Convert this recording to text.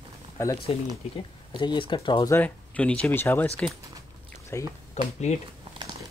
अलग से नहीं है, ठीक है। अच्छा, ये इसका ट्राउज़र है जो नीचे बिछा हुआ है इसके, सही, कंप्लीट।